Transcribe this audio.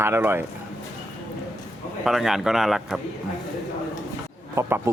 หารอร่อย พนักงานก็น่ารักครับ พอปรับปรุง